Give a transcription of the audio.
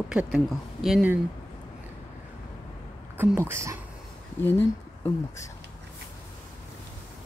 폈던 거. 얘는 금목서, 얘는 은목서.